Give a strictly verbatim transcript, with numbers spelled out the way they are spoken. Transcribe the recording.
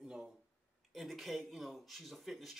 You know, indicate, you know, she's a fitness.